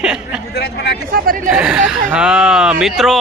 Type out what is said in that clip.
હા મિત્રો.